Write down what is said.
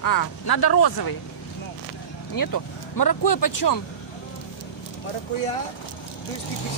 А, надо розовый. Нету? Маракуйя почем? Маракуя 250.